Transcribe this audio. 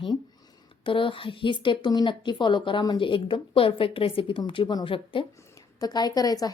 तर ही स्टेप तुम्ही नक्की फॉलो करा, म्हणजे एकदम परफेक्ट रेसिपी तुमची बनवू शकते. तर काय करायचं आहे?